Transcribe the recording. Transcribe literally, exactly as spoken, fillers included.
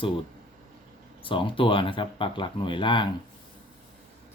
สูตร สอง ตัวนะครับ ปักหลักหน่วยล่าง